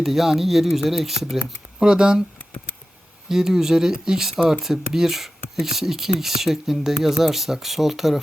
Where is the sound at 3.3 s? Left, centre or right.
Centre.